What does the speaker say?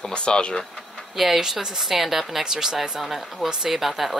A massager. Yeah, you're supposed to stand up and exercise on it. We'll see about that